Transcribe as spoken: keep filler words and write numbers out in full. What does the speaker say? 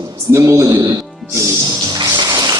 З Днем молоді, українці!